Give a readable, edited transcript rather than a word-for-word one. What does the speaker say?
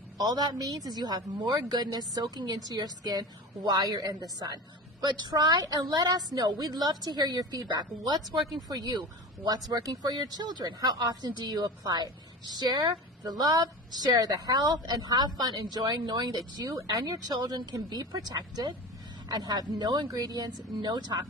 All that means is you have more goodness soaking into your skin while you're in the sun. But try and let us know. We'd love to hear your feedback. What's working for you? What's working for your children? How often do you apply it? Share the love, share the health, and have fun enjoying knowing that you and your children can be protected and have no ingredients, no toxins.